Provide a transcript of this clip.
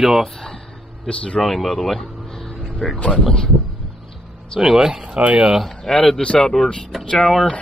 Off. This is running, by the way, very quietly. So anyway, I added this outdoor shower.